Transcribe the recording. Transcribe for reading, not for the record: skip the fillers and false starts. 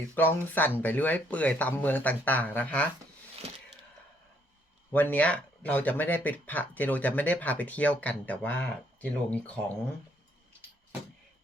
กล้องสั่นไปเรื่อยเปื่อยตามเมืองต่างๆนะคะ วันเนี้ยเราจะไม่ได้ไปพาเจโรจะไม่ได้พาไปเที่ยวกัน แต่ว่าเจโรมีของ